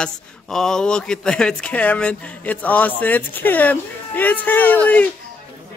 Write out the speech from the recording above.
Oh, look at that. It's Cameron. It's Austin. It's Kim. It's Haley.